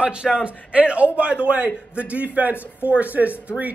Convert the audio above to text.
Touchdowns. And oh, by the way, the defense forces 3